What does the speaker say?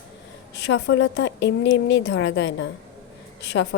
সফলতা এমনি এমনি ধরা দেয় না। সফল।